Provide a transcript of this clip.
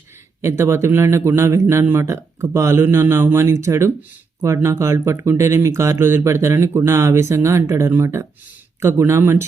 ఎంత బతిమలాడినా గుణ విన్నానమాట. ఇక బాలు నన్ను అవమానించాడు, వాడు నా కాళ్ళు పట్టుకుంటేనే మీ కార్లు వదిలిపెడతానని గుణ ఆవేశంగా అంటాడనమాట. ఇక గుణ మనిషి.